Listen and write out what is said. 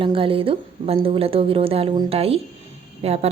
లేదు. బంధువులతో విరోధాలు ఉంటాయి. వ్యాపార.